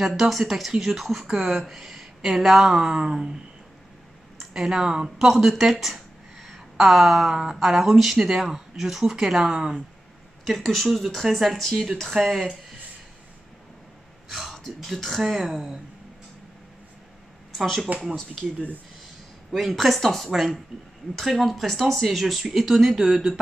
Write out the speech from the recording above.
J'adore cette actrice, je trouve que elle a un port de tête à la Romy Schneider. Je trouve qu'elle a quelque chose de très altier, de très, enfin, je sais pas comment expliquer, ouais, une prestance, voilà, une très grande prestance, et je suis étonnée de ne pas